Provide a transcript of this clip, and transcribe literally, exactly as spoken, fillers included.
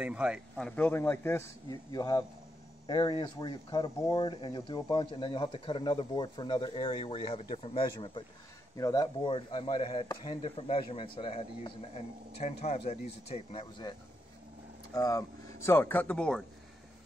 Same height. On a building like this, you, you'll have areas where you've cut a board and you'll do a bunch, and then you'll have to cut another board for another area where you have a different measurement. But you know, that board, I might have had ten different measurements that I had to use, and, and ten times I had to use the tape, and that was it. Um, so I cut the board.